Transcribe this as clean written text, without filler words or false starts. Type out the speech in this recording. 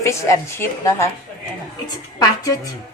Fish and chip นะคะ It's battered.